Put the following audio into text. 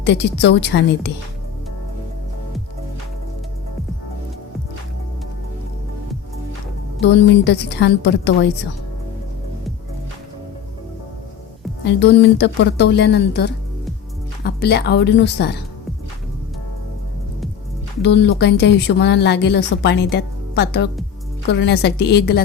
त्याची चव छान येते. 2 मिनटं छान परतवायचं आणि 2 मिनटं परतवल्यानंतर आपल्या आवडीनुसार 2 लोकांच्या हिशोबानं लागेल असं पाणी त्यात पातळ करण्यासाठी 1 ग्लास.